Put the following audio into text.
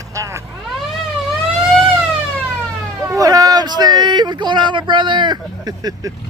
What up, Steve? What's going on, my brother?